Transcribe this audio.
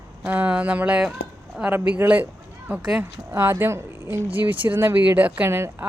നമ്മളെ അറബികൾ ഒക്കെ ആദ്യം ജീവിച്ചിരുന്ന വീട് ഒക്കെയാണ്.